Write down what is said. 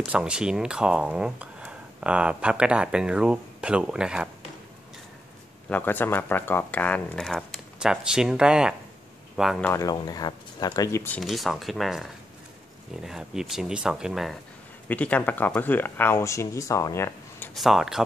12 ชิ้นของ พับกระดาษเป็นรูปพลุนะครับ เราก็จะมาประกอบกันนะครับ จับชิ้นแรก วางนอนลงนะครับ แล้วก็หยิบชิ้นที่ 2 ขึ้นมา นี่นะครับ หยิบชิ้นที่ 2 ขึ้นมา วิธีการประกอบก็คือเอาชิ้นที่2เนี่ยสอดเข้า